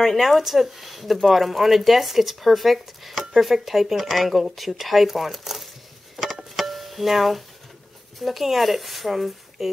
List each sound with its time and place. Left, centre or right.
0.0 s speech: centre
6.5 s music: centre
8.2 s speech: centre